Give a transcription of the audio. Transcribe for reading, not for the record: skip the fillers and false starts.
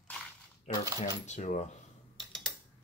Air can to